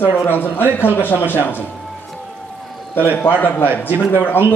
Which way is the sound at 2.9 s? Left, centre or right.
Left.